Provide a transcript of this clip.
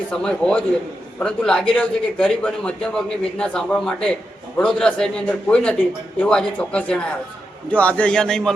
સમય હોવો જોઈએ, પરંતુ લાગી રહ્યું છે કે ગરીબ અને મધ્યમ વર્ગની વેદના સાંભળવા માટે વડોદરા શહેરની અંદર કોઈ નથી એવું આજે ચોક્કસ જણાય આવે છે. જો આજે અહીંયા નહીં મળે.